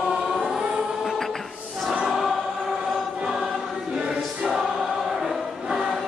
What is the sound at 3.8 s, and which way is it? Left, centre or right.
Choir, centre.